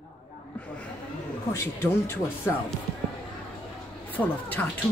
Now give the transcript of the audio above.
What's she done to herself? Full of tattoos.